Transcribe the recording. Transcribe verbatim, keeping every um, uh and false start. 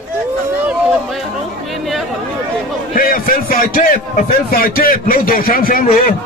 Hei a fel fai tep, a fel fai tep, lo do hram hram ro.